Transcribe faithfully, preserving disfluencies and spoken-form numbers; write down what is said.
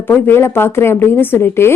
போய் வேலை பாக்குறேன் அப்படின்னு சொல்லிட்டு.